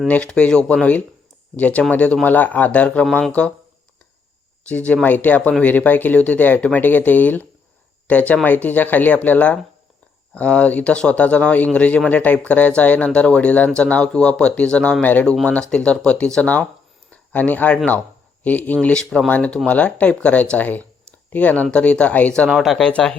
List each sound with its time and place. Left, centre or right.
0.1 s speech: centre
3.1 s speech: centre
4.6 s speech: centre
17.1 s a sound: centre
18.4 s speech: left
22.4 s speech: centre
22.9 s speech: centre